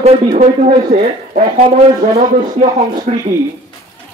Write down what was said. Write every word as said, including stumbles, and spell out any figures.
বিষয়টো হৈছে অসমৰ জনগোষ্ঠীয় সংস্কৃতি।